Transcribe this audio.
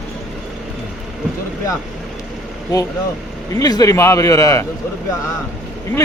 200 रुपया. ஓ. Hello. English தெரியுமா பெரியவரே? 200 रुपया, हाँ. இங்கிலீஷ்.